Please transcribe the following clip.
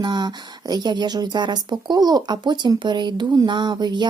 Я в'яжу зараз по колу, а потім перейду на вив'язування.